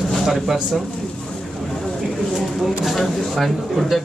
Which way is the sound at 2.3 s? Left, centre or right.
Centre.